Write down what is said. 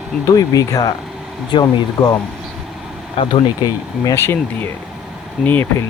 2 বিঘা জমির গম আধুনিক এই মেশিন দিয়ে নিয়ে ফেলল।